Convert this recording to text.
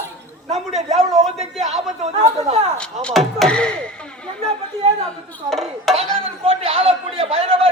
நம்முடைய தேவலோகத்துக்கு ஆபத்து வந்து விட்டதா? ஆமா. என்ன பத்தி ஏது ஆபத்து சுவாமி? பகவன் கோட்டை ஆளக்கூடிய பைரவர்.